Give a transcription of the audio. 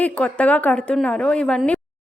కొత్తగా కడుతున్నారు ఇవన్నీ.